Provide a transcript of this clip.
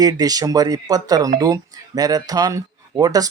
December 20ರಂದು marathon ಓಟ.